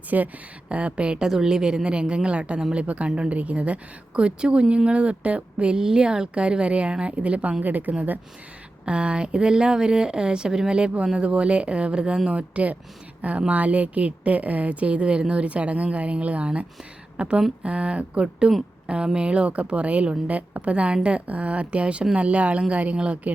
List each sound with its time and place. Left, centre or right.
0.1 s a woman's voice: right
0.7 s a woman's voice: right
1.3 s a woman's voice: centre; by 7.5 s right
7.6 s a woman's voice: right
8.8 s a woman's voice: right
12.3 s a woman's voice: right